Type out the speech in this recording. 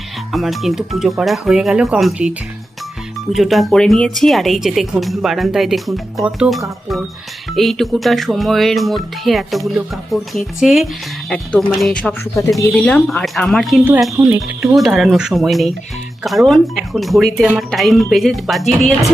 আমার কিন্তু পুজো করা হয়ে গেল কমপ্লিট। পুজোটা করে নিয়েছি। আর এই যে দেখুন বারান্দায় দেখুন কত কাপড়, এইটুকুটা সময়ের মধ্যে এতগুলো কাপড় কেচে একদম মানে সব শুকাতে দিয়ে দিলাম। আর আমার কিন্তু এখন একটুও দাঁড়ানোর সময় নেই, কারণ এখন ঘড়িতে আমার টাইম বাজিয়ে দিয়েছে।